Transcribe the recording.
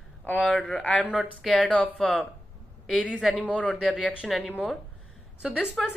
Or I am not scared of Aries anymore or their reaction anymore. So this person